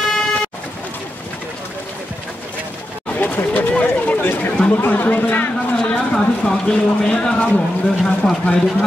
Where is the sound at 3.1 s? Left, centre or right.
Left.